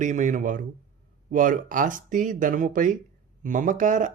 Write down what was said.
ప్రియమైన వారు. వారు ఆస్తి ధనముపై మమకార.